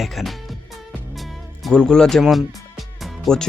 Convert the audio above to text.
এখানে। গোলগোলা যেমন প্রচুর।